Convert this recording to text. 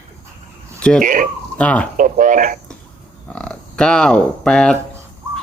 7 7 8 9 8